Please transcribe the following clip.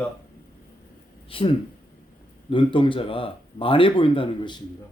흰 눈동자가 많이 보인다는 것입니다.